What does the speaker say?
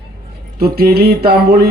तो तेली तांबोळी.